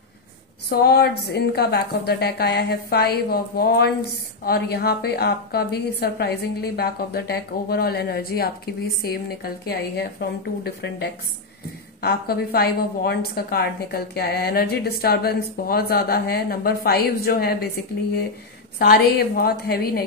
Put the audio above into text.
Swords, इनका back of the deck आया है five of wands, और यहाँ पे आपका भी surprisingly back of the deck overall energy आपकी भी सेम निकल के आई है from to different डेक्स। आपका भी five of wands का कार्ड निकल के आया है। एनर्जी डिस्टर्बेंस बहुत ज्यादा है। नंबर 5 जो है बेसिकली ये सारे ये बहुत हैवी।